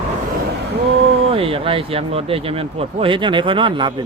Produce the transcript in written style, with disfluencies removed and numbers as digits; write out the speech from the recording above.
โอ้ย อยากไล่เสียงรถเด้ จะแม่นโพดโพ เฮ็ดจั่งใดค่อยนอนหลับ